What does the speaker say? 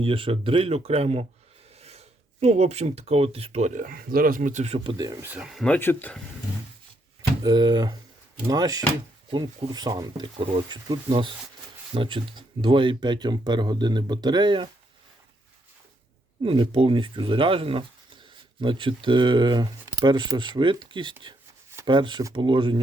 Є ще дриль окремо. Ну, в общем, така от історія. Зараз ми це все подивимося. Значить, наші конкурсанти. Коротше, тут у нас, значить, 2,5 ампер години батарея. Ну, не повністю заряджена. Значить, перша швидкість, перше положення.